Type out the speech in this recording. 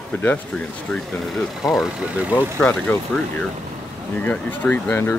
Pedestrian street than it is cars, but they both try to go through here. You got your street vendors.